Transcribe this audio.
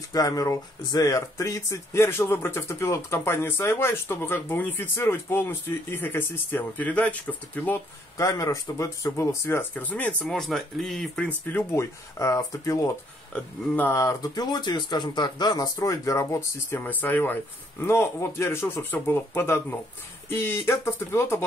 Камеру ZR30. Я решил выбрать автопилот компании SIY, чтобы как бы унифицировать полностью их экосистему. Передатчик, автопилот, камера, чтобы это все было в связке. Разумеется, можно ли, в принципе, любой автопилот на Ардупилоте, скажем так, да, настроить для работы с системой SIY. Но вот я решил, чтобы все было под одно. И этот автопилот